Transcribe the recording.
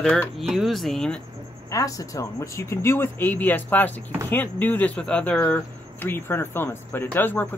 Using acetone, which you can do with ABS plastic. You can't do this with other 3D printer filaments, but it does work with